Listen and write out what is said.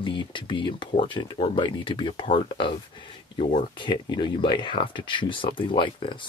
Need to be important or might need to be a part of your kit. You know, you might have to choose something like this.